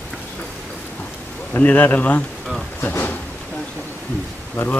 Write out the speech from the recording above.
ಬಂದಿದ್ದಾರಲ್ವಾ sir? ಬರುವ.